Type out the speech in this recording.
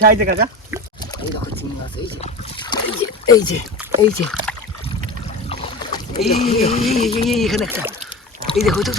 সাইজে কাকা। এই দেখো চিংড়ি মাছ, এই যে এই যে এই যে এই যে এই, এই, এই, এই, এই, এখানে একটা, এই দেখো।